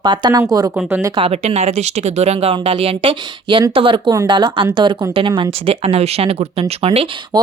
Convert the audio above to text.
పతనం కోరుకుంటుంది. కాబట్టి నరదిష్టికి దూరంగా ఉండాలి అంటే ఎంతవరకు ఉండాలో అంతవరకు ఉంటేనే మంచిది అన్న విషయాన్ని గుర్తుంచుకోండి.